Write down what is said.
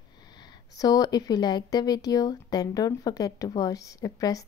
So if you like the video, then don't forget to press